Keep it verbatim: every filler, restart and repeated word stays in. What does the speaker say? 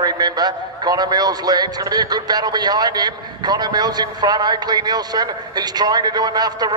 Remember, Connor Mills leads. It's going to be a good battle behind him. Connor Mills in front, Oakley Nielsen. He's trying to do enough to